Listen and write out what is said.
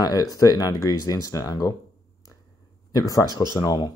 At 39 degrees, the incident angle, it refracts across the normal.